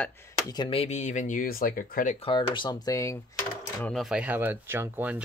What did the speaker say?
You can maybe even use like a credit card or something. I don't know if I have a junk one.